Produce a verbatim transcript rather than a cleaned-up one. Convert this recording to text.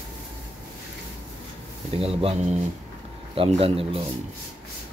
Tinggal Bang Ramdan ya belum.